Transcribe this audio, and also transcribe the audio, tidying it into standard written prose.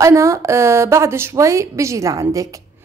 أنا بعد شوي بجي لعندك.